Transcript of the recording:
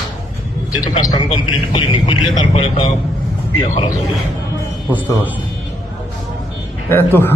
যেহেতু কাজটা আমি কমপ্লিট করিনি, করলে তারপরে তো ইয়ে করা যাবে। বুঝতে পারছি। এত।